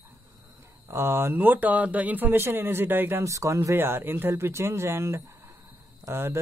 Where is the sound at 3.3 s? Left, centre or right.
Right.